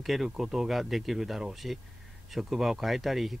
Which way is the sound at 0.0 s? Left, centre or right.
Centre.